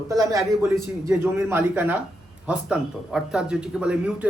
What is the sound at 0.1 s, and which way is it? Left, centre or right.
Speech, centre.